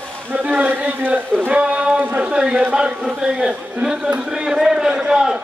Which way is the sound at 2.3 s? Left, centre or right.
Centre.